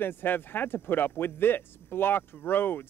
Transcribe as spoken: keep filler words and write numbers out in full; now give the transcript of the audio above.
Have had to put up with this: blocked roads.